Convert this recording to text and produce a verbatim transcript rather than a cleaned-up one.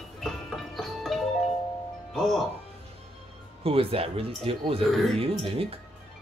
Oh. Who is that? Really? Oh, is that really you, Link?